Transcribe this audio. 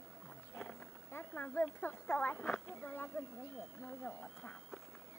Teraz mam wyprostować nogi, bo ja go jedno złota.